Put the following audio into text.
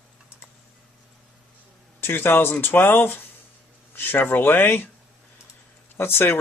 2012 Chevrolet. Let's say we're